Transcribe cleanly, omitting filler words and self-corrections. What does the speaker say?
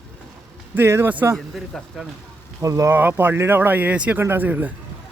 ഇത് ഏത് ബസ്സാ? എന്തൊരു കഷ്ടമാണ്. അല്ലാ, പള്ളിയുടെ അവിടെ AC ഒക്കെ ഉണ്ടാ സൈഡിൽ.